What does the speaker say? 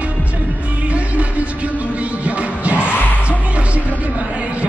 강인하게 지켜 우리. Yes. 성의 역시 그렇게 말해요.